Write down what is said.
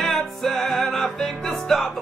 And I think they'll start the